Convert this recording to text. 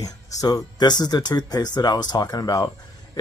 So this is the toothpaste that I was talking about.